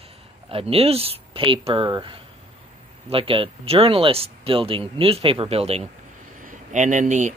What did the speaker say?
A newspaper, like a journalist building, newspaper building. And then the